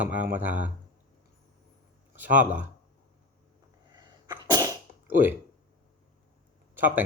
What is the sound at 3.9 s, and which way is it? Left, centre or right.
Sneeze, centre.